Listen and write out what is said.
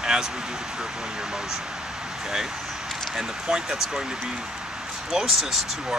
as we do the curvilinear motion, okay? And the point that's going to be closest to our